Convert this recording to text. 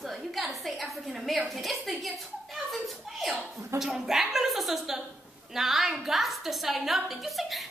You gotta say African American. It's the year 2012. Jump back, Minister Sister. Now I ain't got to say nothing. You see,